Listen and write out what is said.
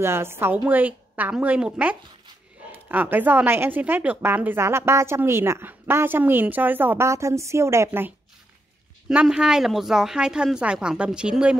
60 80 1 mét. Cái giò này em xin phép được bán với giá là 300.000 ạ. 300.000 cho cái giò ba thân siêu đẹp này. 52 là một giò hai thân dài khoảng tầm 90.